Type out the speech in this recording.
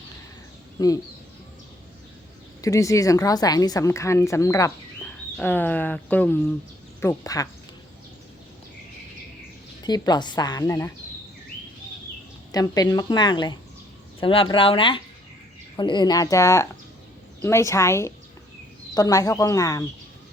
นี่ จุลินทรีย์สังเคราะห์แสงนี่สำคัญสำหรับ กลุ่มปลูกผัก ที่ปลอดสารนะ จำเป็นมาก ๆ เลย สำหรับเรานะ คนอื่นอาจจะ ไม่ใช้ ต้นไม้เขาก็งาม